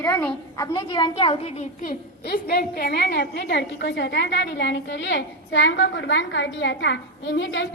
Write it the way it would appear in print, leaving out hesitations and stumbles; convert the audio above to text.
ने अपने जीवन की आहुति दी थी। इस देश प्रेमियों ने अपनी धरती को स्वतंत्रता दिलाने के लिए स्वयं को कुर्बान कर दिया था। इन्हीं देश।